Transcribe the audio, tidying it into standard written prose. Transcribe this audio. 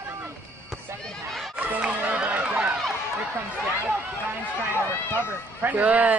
Second half. Stolen away by Dow. Here comes Dow. Hines trying to recover. Good.